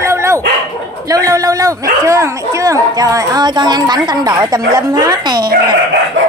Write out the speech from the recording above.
Lâu lâu lâu lâu lâu lâu, mẹ Trương, mẹ Trương. Trời ơi, con ăn bánh con đổ tùm lum hết nè.